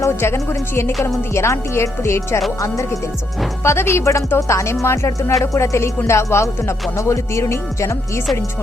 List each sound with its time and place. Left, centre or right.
0.0 s speech: left
2.6 s speech: left
3.6 s speech: left